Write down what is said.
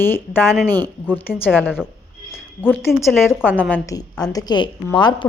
దానిని గుర్తించగలరు, గుర్తించలేరు కొంతమంది. అందుకే మార్పు.